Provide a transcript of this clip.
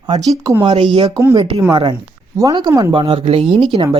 அஜித் குமாரை இயக்கும் வெற்றிமாறன். வணக்கம் அன்பானவர்களே, இன்னைக்கு நம்ம